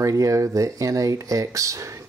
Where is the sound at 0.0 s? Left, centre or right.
Right.